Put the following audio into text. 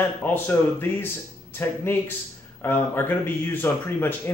Also, these techniques are going to be used on pretty much